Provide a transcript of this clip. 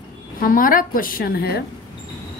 हमारा क्वेश्चन है।